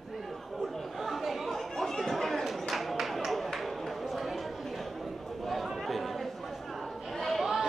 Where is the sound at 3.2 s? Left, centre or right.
Centre.